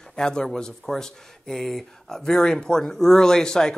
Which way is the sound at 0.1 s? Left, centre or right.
Centre.